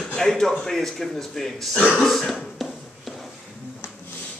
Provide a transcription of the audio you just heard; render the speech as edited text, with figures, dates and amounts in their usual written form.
A dot B is given as being 6.